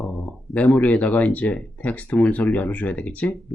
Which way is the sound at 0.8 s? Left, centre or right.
Left.